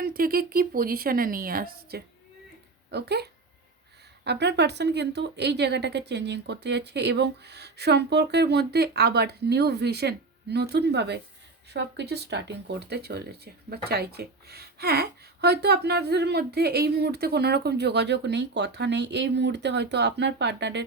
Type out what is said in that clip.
থেকে কি পজিশনে নিয়ে আসছে। ওকে, আপনার পার্সন কিন্তু এই জায়গাটাকে চেঞ্জিং করতে যাচ্ছে এবং সম্পর্কের মধ্যে আবার নিউ ভিশন, নতুনভাবে সব কিছু স্টার্টিং করতে চলেছে বা চাইছে। হ্যাঁ, হয়তো আপনাদের মধ্যে এই মুহূর্তে কোনো রকম যোগাযোগ নেই, কথা নেই। এই মুহূর্তে হয়তো আপনার পার্টনারের